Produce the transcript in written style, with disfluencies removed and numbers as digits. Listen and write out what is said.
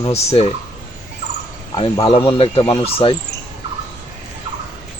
হচ্ছে আমি ভালো মনের একটা মানুষ চাই।